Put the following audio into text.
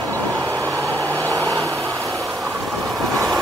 (no speech)